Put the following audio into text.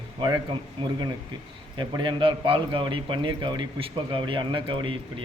வழக்கம் முருகனுக்கு. எப்படி என்றால் பால் காவடி, பன்னீர் காவடி, புஷ்ப காவடி, அன்னக்காவடி இப்படி.